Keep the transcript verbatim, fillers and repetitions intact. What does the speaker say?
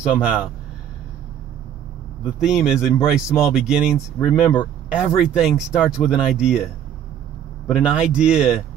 Somehow. The theme is embrace small beginnings. Remember, everything starts with an idea. But an idea